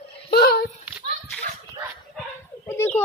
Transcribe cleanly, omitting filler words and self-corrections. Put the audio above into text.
वो देखो।